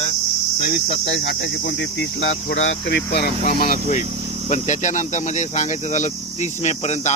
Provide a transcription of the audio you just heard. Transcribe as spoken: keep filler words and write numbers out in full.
सव्वीस, सत्तावीस, अठ्ठावीस, एकोणतीस, तीसला थोडा कमी प्रमाणात होईल, पण त्याच्यानंतर म्हणजे सांगायचं झालं तीस मे पर्यंत.